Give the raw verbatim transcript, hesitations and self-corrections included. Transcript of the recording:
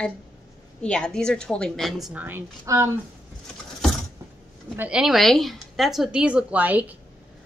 I, yeah, these are totally men's nine. Um, but anyway, that's what these look like.